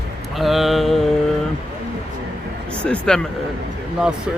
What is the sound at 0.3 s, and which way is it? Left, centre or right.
Mantra, centre.